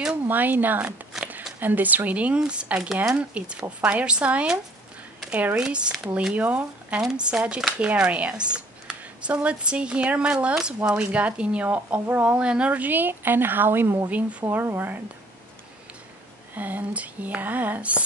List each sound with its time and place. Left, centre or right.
0.1 s speech: right
5.6 s speech: centre; by 15.0 s right
16.5 s speech: right